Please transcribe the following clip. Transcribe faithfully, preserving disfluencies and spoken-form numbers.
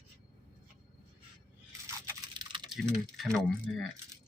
กินขนมนะฮะ